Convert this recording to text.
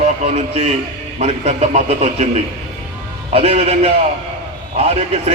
లోకం నుంచి మనకి పెద్ద మద్దతు వచ్చింది. అదేవిధంగా ఆరోగ్యశ్రీ.